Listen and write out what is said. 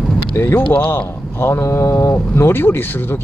で、要は、乗り降りするとき